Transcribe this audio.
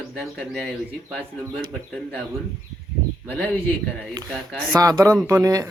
मतदान करण्याऐवजी 5 number button दाबून मला विजयी करा. एका साधारणपणे.